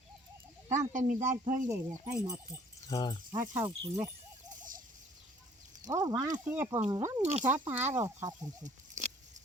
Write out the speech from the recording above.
કામ તમે દાળ ભરી દે રહ્યા કઈ માથું. હા. હાથા ઉપર લે. ઓ વાંસ એ પણ રમ ના જાતા આરો થાતું છે.